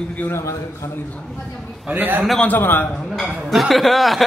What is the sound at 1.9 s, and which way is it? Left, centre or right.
Speech, right.